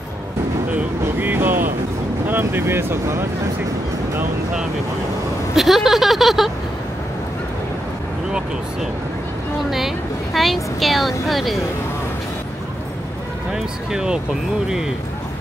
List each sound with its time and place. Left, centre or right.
1.0 s vehicle: right
2.2 s speech: right
5.6 s a woman's voice: centre
9.7 s a woman's voice: centre
13.5 s speech: centre